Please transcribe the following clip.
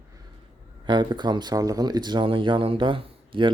Hərbi komissarlığın icranın yanında.